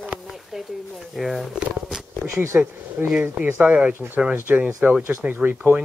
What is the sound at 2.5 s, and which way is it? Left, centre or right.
Speech, centre.